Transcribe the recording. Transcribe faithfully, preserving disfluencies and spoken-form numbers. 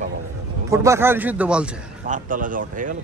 Football খেলা নিষিদ্ধ বলছে। পাঁচতলা জট হয়ে গেল।